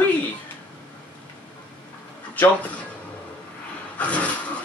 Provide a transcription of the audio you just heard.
Whee! Jump.